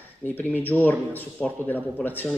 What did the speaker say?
Nei primi giorni a supporto della popolazione.